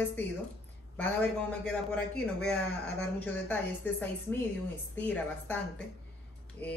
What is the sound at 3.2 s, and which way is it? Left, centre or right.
A woman's voice, centre.